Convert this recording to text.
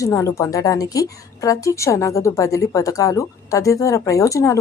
పొందడానికి ప్రత్యక్ష నగదు బదిలీ పథకాలు తదితర ప్రయోజనాలు.